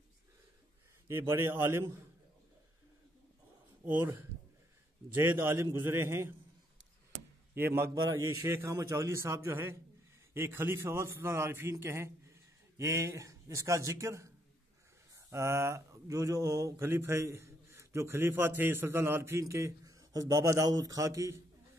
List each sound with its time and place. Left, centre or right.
1.0 s a man's voice: right
3.8 s a man's voice: right
7.5 s a man's voice: right
7.9 s a man's voice: right
16.8 s a man's voice: right